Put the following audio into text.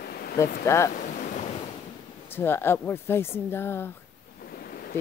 Lift up to an upward facing dog.